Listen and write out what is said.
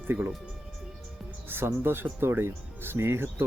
വിദ്യാർത്ഥികളും സന്തോഷത്തോടെയും സ്നേഹത്തോടെയും.